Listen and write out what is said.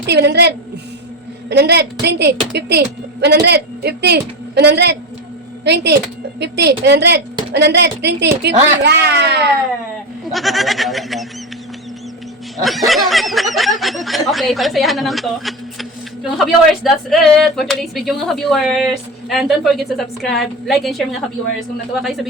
100, 100, 20, 50, 100, 50, 100, 20, 50, 100, 100, 20, 50. Yeah! Wala na. Okay, para sa na lang to. So, mga ka-viewers, that's it for today's video, mga ka-viewers. And don't forget to subscribe, like, and share, mga ka-viewers. Kung natuwa kayo sa